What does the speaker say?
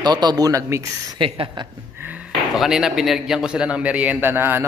Toto Bunag Mix. So kanina binigyan ko sila ng merienda na ano.